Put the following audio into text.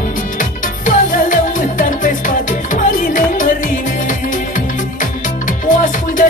Fără lăutar pe spate, Mărine, Mărine. O ascultă.